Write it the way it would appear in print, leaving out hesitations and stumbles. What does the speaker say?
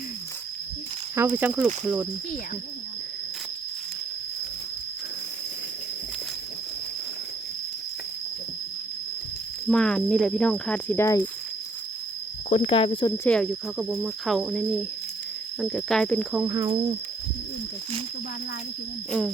เฮาไปจังขลุกขลน เกี่ยว มานนี่แหละพี่น้องคาดสิได้ คนกลายไปชนแซวอยู่เขาก็บ่มาเข้าในนี่ มันก็กลายเป็นของเฮา อื่นแต่ทีนี้ก็บ้านลายได้คือกัน